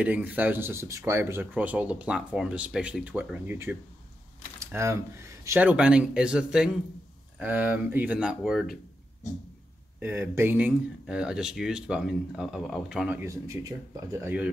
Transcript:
Thousands of subscribers across all the platforms, especially Twitter and YouTube. Shadow banning is a thing. Even that word baning I just used, but I mean, I'll try not to use it in future. But I